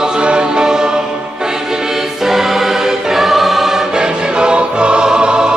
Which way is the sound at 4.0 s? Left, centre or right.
Right.